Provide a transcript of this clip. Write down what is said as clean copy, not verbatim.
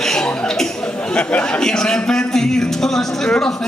Y repetir todo este proceso.